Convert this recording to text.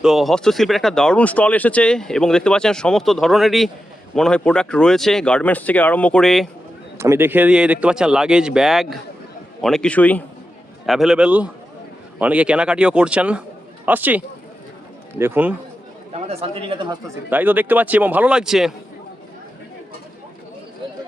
তো হস্তশিল্পের একটা দারুণ স্টল এসেছে এবং দেখতে পাচ্ছেন সমস্ত ধরনেরই মনে হয় প্রোডাক্ট রয়েছে, গার্মেন্টস থেকে আরম্ভ করে আমি দেখিয়ে দিয়ে দেখতে পাচ্ছেন লাগেজ, ব্যাগ, অনেক কিছুই অ্যাভেলেবেল। অনেকে কেনাকাটিও করছেন। আসছি, দেখুন। আমাদের শান্তিনিকেতন হস্তশিল্প। তাই তো দেখতে পাচ্ছি এবং ভালো লাগছে।